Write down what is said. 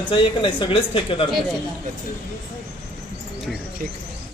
एक नाही, सगळेच ठेकेदार. अच्छा. ठीक.